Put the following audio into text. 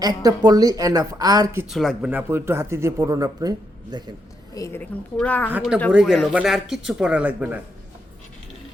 একটা পরলেই এনাফ, আর কিচ্ছু লাগবে না আপু। একটু হাতে দিয়ে পড়ুন আপনি, দেখেন। এই যে দেখুন, পুরো আঙ্গুলটা হাতটা ভরে গেল, মানে আর কিচ্ছু পরা লাগবে না।